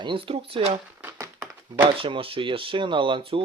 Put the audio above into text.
Інструкція. Бачимо, що є шина, ланцюг.